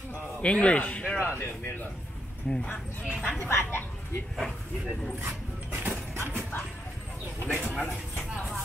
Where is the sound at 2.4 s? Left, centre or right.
Centre.